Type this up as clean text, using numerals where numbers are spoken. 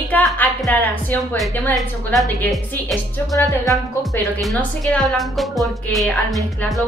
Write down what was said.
Aclaración por el tema del chocolate, que sí, es chocolate blanco, pero que no se queda blanco porque al mezclarlo